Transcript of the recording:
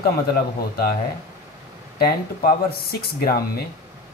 का मतलब होता है 10 to power 6 ग्राम में।